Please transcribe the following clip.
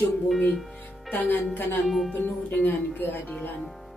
Bumi, tangan kananmu penuh dengan keadilan.